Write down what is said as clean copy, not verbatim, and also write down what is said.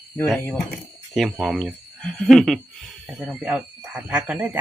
อยู่ได้อยู่บ่ ที่หอมอยู่ อาจจะต้องไปเอาถาดผักกันเด้อจ้ะ